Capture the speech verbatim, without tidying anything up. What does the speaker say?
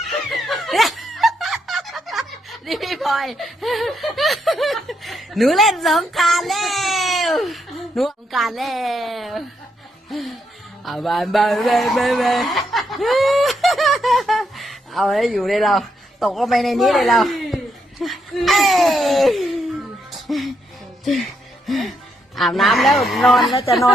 นี่พี่พลอย หนูเล่นสงกรานต์แล้ว หนูสงกรานต์แล้ว เอาบายบายบายบายบาย เอาให้อยู่เลยเรา ตกลงไปในนี้เลยเรา เอ้ย อาบน้ำแล้วนอนแล้วจะนอน